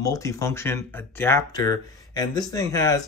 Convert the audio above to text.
Multifunction adapter. And this thing has